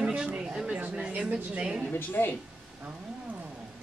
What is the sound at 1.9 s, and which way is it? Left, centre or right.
Speech, left.